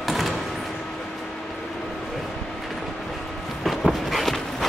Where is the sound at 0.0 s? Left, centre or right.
Centre.